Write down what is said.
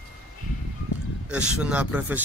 Esfuna.